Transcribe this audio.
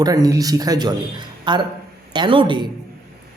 ওটা নীল শিখায় জ্বলে। আর অ্যানোডে।